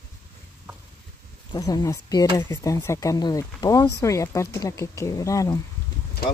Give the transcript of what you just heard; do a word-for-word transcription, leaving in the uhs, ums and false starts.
Estas son las piedras que están sacando del pozo y aparte la que quebraron.